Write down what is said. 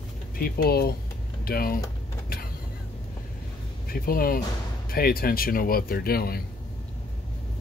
People don't pay attention to what they're doing.